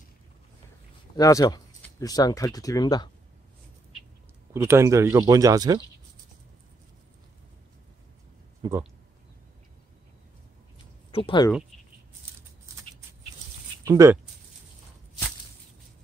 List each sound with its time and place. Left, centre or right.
1.1 s speech: centre
4.6 s speech: centre
8.6 s speech: centre
11.1 s speech: left
12.4 s a sound: centre
13.8 s speech: centre